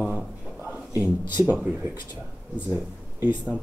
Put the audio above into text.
In Chiba Prefecture, the eastern